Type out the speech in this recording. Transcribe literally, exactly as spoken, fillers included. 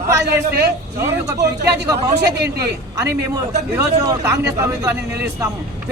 చేస్తే ఈ యొక్క విద్యార్థి యొక్క భవిష్యత్ ఏంటి అని మేము ఈరోజు కాంగ్రెస్ ప్రభుత్వాన్ని నిలదీస్తాము.